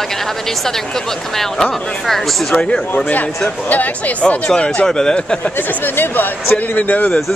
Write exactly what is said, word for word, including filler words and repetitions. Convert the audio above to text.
And I have a new Southern cookbook coming out on Oh, November first. Which is right here, Gourmet Yeah. Made Simple. Okay. No, actually, it's Southern Oh, sorry, sorry about that. This is the new book. See, I didn't even know this. This